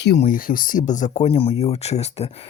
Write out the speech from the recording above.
Моїх і всі беззаконня мої очисти.